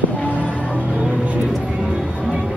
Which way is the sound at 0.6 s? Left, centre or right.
Right.